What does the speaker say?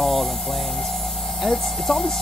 And flames. And it's on this.